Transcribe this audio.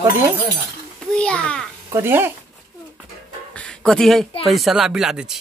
कथी है? कथी है? कथी है? पैसा ला बिला दै छी।